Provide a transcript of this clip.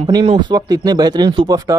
Company में उस वक्त इतने बेहतरीन सुपरस्टार।